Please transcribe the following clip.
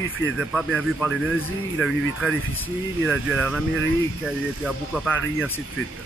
Il n'était pas bien vu par les nazis, il a eu une vie très difficile, il a dû aller en Amérique, il était beaucoup à Paris, ainsi de suite.